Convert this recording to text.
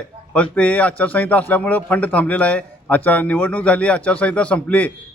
फक्त हे आचारसंहिता असल्यामुळं फंड थांबलेला आहे. निवडणूक झाली, आचारसंहिता संपली.